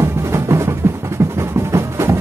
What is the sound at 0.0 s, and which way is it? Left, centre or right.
Music, right.